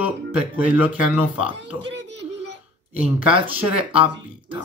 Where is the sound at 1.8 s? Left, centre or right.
Right.